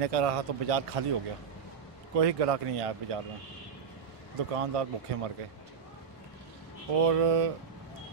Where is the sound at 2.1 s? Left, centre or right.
Right.